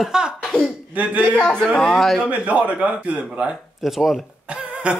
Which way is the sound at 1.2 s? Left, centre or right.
Left.